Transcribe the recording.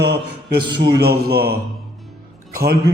Resulallah. Kalbim.